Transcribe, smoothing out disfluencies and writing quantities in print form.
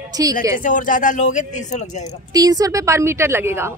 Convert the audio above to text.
ठीक है। जैसे और ज्यादा लोगे 300 लग जाएगा। 300 रुपए पर मीटर लगेगा।